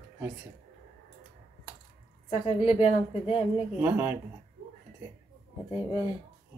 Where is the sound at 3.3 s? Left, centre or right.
Centre.